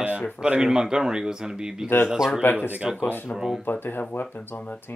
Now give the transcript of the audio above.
Year, for But I mean, sure. Montgomery was going to be because The quarterback that's really what they is still got going for him. questionable, but they have weapons on that team.